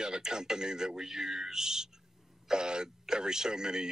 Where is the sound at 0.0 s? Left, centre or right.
Right.